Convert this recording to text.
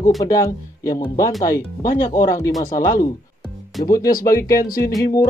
Pedang yang membantai banyak orang di masa lalu. Debutnya sebagai Kenshin Himura.